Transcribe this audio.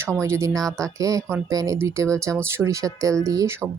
সময় যদি না থাকে। এখন প্যানে 2 টেবিল চামচ সরিষার তেল দিয়ে সব।